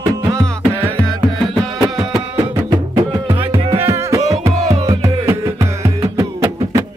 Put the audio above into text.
Ẹ̀rẹ̀bẹ̀ lẹ́wù. Àjíkẹ́ owó lè lẹ̀ lò.